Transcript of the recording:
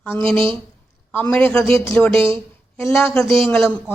അങ്ങനെ അമ്മയുടെ ഹൃദയത്തിലൂടെ എല്ലാ ഹൃദയങ്ങളും.